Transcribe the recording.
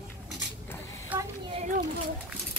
Kan je.